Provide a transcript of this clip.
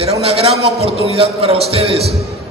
Será una gran oportunidad para ustedes.